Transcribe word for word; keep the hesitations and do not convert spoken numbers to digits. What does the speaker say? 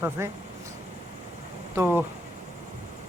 আছে। তো।